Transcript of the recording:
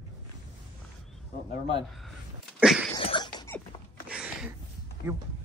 Oh, never mind. You.